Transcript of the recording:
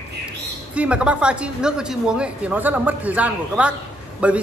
Khi mà các bác pha nước cho chim muống ấy thì nó rất là mất thời gian của các bác. Bởi vì